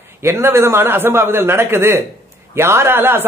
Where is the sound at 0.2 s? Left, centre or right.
Right.